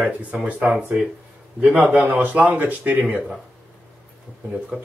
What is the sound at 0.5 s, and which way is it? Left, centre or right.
Speech, right.